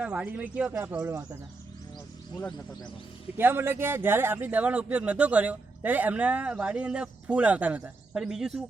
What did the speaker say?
વાડીમાં કેવા કયા પ્રોબ્લેમ આવતા હતા? ફૂલ જ નતો પેલો. કહેવા મતલબ કે જ્યારે આપણી દવાનો ઉપયોગ નહોતો કર્યો ત્યારે એમના વાડીની અંદર ફૂલ આવતા નહોતા. ફરી બીજું શું?